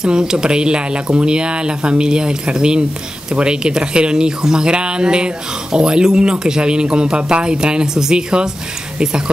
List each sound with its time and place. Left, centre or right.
0.0 s speech: centre